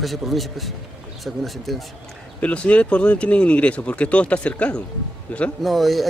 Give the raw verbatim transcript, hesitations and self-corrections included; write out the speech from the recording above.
Juez de provincia, pues, sacó una sentencia. Pero los señores, ¿por dónde tienen el ingreso? Porque todo está cercado, ¿verdad? No, hay